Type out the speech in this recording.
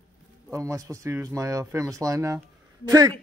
Am I supposed to use my famous line now? Take